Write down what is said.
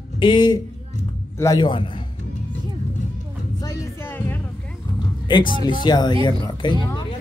Y la Joana. Soy lisiada de guerra, ¿ok? Ex lisiada de guerra, ¿ok?